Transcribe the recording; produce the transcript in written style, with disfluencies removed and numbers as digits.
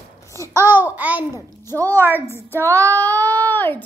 Oh, and George died.